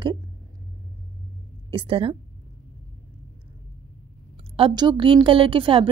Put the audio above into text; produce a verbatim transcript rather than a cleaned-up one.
इस तरह। अब जो ग्रीन कलर के फैब्रिक।